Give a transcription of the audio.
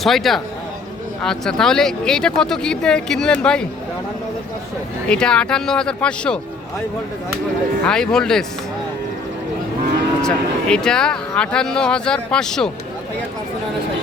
ছয়টা। আচ্ছা, তাহলে এইটা কত কি দিয়ে কিনলেন ভাই? এটা 58,500, high voltage. আচ্ছা, এটা 58,500।